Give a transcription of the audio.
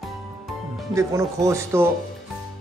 でこの格子と。